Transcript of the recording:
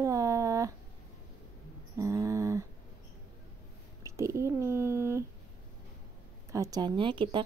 Nah, seperti ini. Kacanya kita